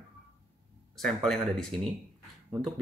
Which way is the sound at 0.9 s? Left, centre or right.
Centre.